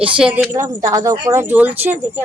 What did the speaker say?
এসে দেখলাম দাও দাও করে জ্বলছে, দেখে।